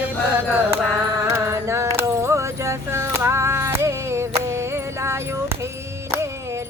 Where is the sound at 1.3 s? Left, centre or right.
Right.